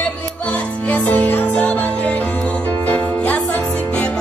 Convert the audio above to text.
Плевать, если я заболею, я сам себе.